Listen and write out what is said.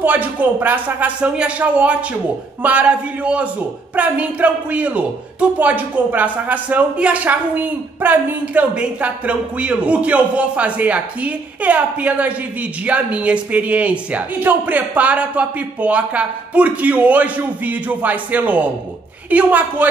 Pode comprar essa ração e achar ótimo, maravilhoso, pra mim tranquilo. Tu pode comprar essa ração e achar ruim, pra mim também tá tranquilo. O que eu vou fazer aqui é apenas dividir a minha experiência. Então prepara a tua pipoca, porque hoje o vídeo vai ser longo. E uma coisa